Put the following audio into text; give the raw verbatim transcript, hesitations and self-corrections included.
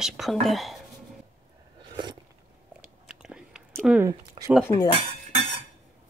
싶은데. 음, 싱겁습니다.